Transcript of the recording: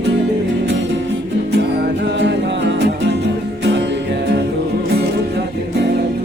না না, চাঁদ গেল, চাঁদ গেল।